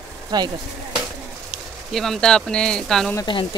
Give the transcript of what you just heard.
Try कर। ये ममता अपने कानों में पहनते।